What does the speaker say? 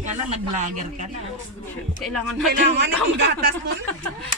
Ka lang, nag-vlogger ka na. Kailangan natin. Kailangan itong gatas ko.